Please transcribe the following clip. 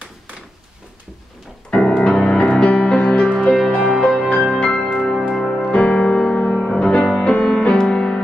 (no speech)